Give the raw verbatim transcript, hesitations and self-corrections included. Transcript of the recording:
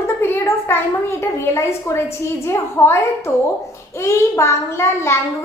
The period of time আমি এটা realise করেছি যে হয়তো এই বাংলা ল্যাঙ্গুয়েজ।